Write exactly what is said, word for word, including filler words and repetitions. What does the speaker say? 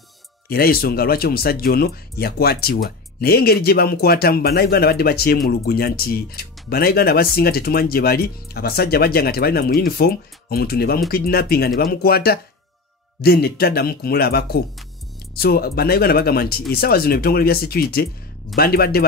Era yensonga lwaki omusajja ono yakwatibwa. Naye engeri gye bamukwatamu, Bannayuganda badde bakyemulugunya nti Bannayuganda basinga tetumanyi gye bali. Abasajja bajja nga tebalina mu uniform, omuntu ne bamukidnappinga ne bamukwata, then ne tutaddamu kumulabako. So Bannayuganda bagamba nti essaawa zino ebitongole bya security bandibadde.